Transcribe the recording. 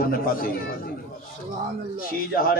نے پاتی۔ چھی ݙیہاڑے۔